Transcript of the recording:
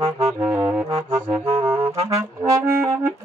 (no speech)